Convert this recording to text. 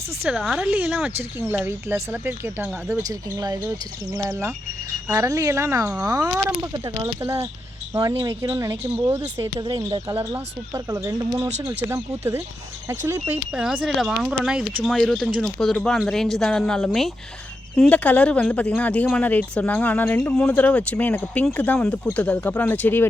Sister அரளியெல்லாம் வச்சுருக்கீங்களா வீட்டில்? சில பேர் கேட்டாங்க, அது வச்சுருக்கீங்களா, இது வச்சுருக்கீங்களா எல்லாம். அரளியெல்லாம் நான் ஆரம்ப கட்ட காலத்தில் வாங்கி வைக்கணும்னு நினைக்கும் போது சேர்த்ததுல இந்த கலர்லாம் சூப்பர் கலர். 2-3 வருஷம் கழிச்சு தான் பூத்துது. ஆக்சுவலி இப்போ நர்சரியில் வாங்குறோன்னா இது சும்மா 25-30 ரூபா அந்த ரேஞ்சு தானாலுமே இந்த கலரு வந்து பார்த்திங்கன்னா அதிகமான ரேட் சொன்னாங்க. ஆனால் 2-3 தடவை வச்சுமே எனக்கு பிங்க்கு தான் வந்து பூத்துது. அதுக்கப்புறம் அந்த செடி.